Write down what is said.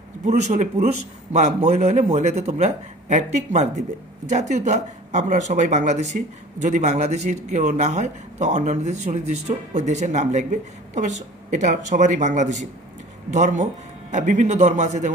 পুরুষ হলে পুরুষ বা মহিলা হলে মহিলাতে তোমরা টিক মার্ক দিবে। জাতীয়তা, আমরা সবাই বাংলাদেশি। যদি বাংলাদেশির কেউ না হয় তো অন্যান্য দেশে সুনির্দিষ্ট ওই দেশের নাম লিখবে, তবে এটা সবারই বাংলাদেশি। ধর্ম, বিভিন্ন ধর্ম আছে, যেমন।